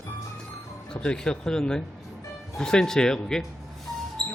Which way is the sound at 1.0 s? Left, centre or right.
Centre.